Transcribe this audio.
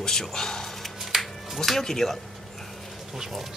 どうしよう。5000要求リアガード。どうします。